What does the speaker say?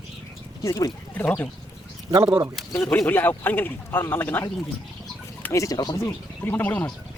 কি কি করি? এটা ধরো কেউ। জানো তো বড় আমাকে। ধরি ধরি আও ফারিন কেন কি আর নাম লাগবে না। আমি এসেছি। বন্ধু, তুমি ফোনটা মরে মনে হয়।